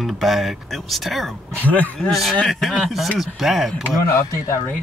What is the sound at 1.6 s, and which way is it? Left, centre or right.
Speech, left.